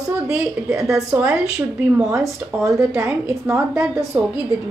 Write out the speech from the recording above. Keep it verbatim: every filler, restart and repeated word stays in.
So they the, the soil should be moist all the time. It's not that the soggy, the